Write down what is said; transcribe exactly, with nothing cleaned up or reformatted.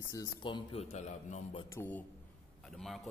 This is computer lab number two at the Marcus.